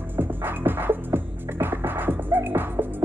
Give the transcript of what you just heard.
(no speech)